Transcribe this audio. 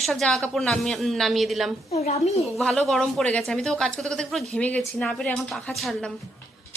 সব জামা কাপড় নামিয়ে নামিয়ে দিলাম। ভালো গরম পড়ে গেছে, আমি তো কাজ করতে করতে পুরো ঘেমে গেছি, না পেরে এখন পাখা ছাড়লাম।